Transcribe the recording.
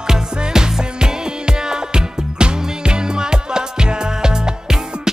Sensimania, grooming in my backyard.